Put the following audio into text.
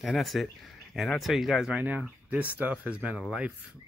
And that's it. And I tell you guys right now, this stuff has been a life.